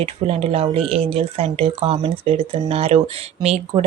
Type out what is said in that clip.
Beautiful and lovely angels అంటూ comments పెడుతున్నారు. మీకు కూడా.